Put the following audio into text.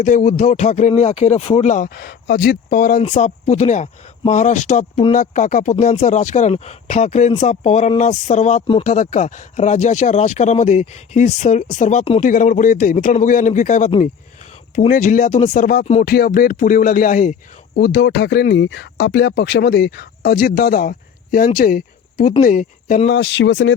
ते उद्धव ठाकरेंनी अखेर फोडला अजित पवारांचा पुतण्या. महाराष्ट्रात पुन्हा काका पुतण्यांचं राजकारण. ठाकरेंचा पवारांना सर्वात मोठा धक्का. राज्याच्या राजकारणामध्ये ही सर्वात मोठी घडामोड पुढे येते. मित्रांनो, बघूया नेमकी काय बातमी. पुणे जिल्ह्यातून सर्वात मोठी अपडेट पुढे येऊ लागली आहे. उद्धव ठाकरेंनी आपल्या पक्षामध्ये अजितदादा यांचे पुतणे यांना शिवसेनेत.